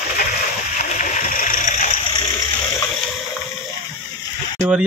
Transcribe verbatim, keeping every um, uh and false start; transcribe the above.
Deoria.